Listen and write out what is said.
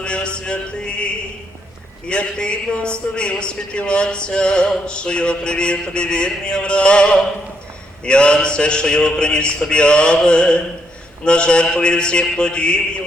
Освяти, як ти благословив освятив Отця, що його привів тобі вірний Авраам, і Агнце, що його приніс тобі Авель, на жертву від всіх плодів.